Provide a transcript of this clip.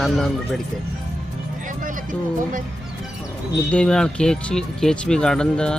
ನನ್ನ ಒಂದು ಬೇಡಿಕೆ. ಇದು ಮುದ್ದೇಬಿಹಾಳ್ KHB ಗಾರ್ಡನ್ದ.